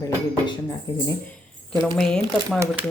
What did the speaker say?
ಬೆಳಗ್ಗೆ ಬೇಸನ್ ಹಾಕಿದ್ದೀನಿ. ಕೆಲವೊಮ್ಮೆ ಏನು ತಪ್ಪು ಮಾಡಿಬಿಡ್ತೀವಿ.